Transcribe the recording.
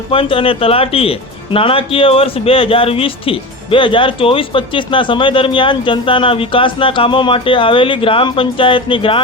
સરપંચ અને તલાટીએ નાણાકીય વર્ષ 2020થી 2024-25ના સમય દરમિયાન જનતાના વિકાસના કામો માટે આવેલી ગ્રામ પંચાયતની ગ્રાન્ટ.